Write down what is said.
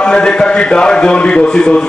आपने देखा कि डार्क जोन भी घोषित हो।